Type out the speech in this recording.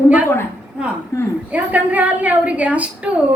ಕುಂಭಕೋಣ. ಯಾಕಂದ್ರೆ ಅಲ್ಲಿ ಅವರಿಗೆ ಅಷ್ಟು.